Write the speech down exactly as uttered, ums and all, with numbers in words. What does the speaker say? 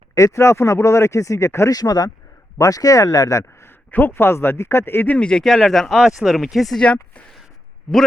Etrafına, buralara kesinlikle karışmadan başka yerlerden, çok fazla dikkat edilmeyecek yerlerden ağaçlarımı keseceğim.